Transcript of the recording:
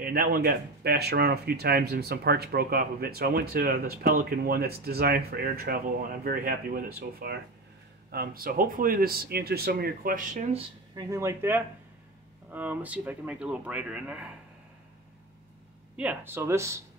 And that one got bashed around a few times and some parts broke off of it. So I went to this Pelican one that's designed for air travel, and I'm very happy with it so far. So hopefully this answers some of your questions, anything like that. Let's see if I can make it a little brighter in there. Yeah, so this